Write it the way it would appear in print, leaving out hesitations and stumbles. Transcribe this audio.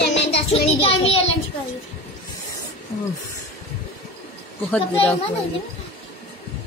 10 minute दिए थे। बहुत बुरा हुआ ये।